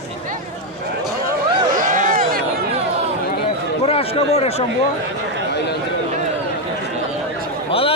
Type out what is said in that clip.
Bir ochko bor ekan bu.